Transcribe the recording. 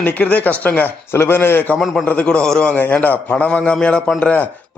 நிக்கிறதே கஷ்டங்க. சில பேர் கமெண்ட் பண்றதுக்கு கூட வருவாங்க, ஏன்டா பணம் வாங்காமையாடா பண்ற,